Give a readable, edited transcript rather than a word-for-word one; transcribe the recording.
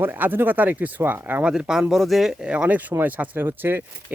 আধুনিকতার একটি ছোঁয়া। আমাদের পান বরজে অনেক সময় সাশ্রয় হচ্ছে।